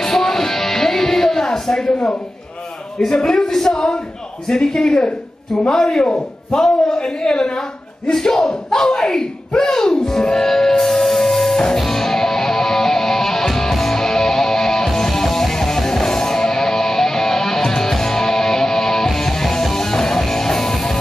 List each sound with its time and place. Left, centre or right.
0.0 s music: centre
3.0 s a man's voice: centre
11.8 s music: centre